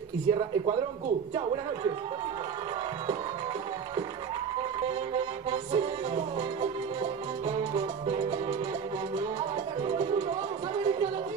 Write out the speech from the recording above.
Y cierra Escuadrón Q. Chao, buenas noches.